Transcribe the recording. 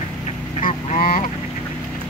(no speech)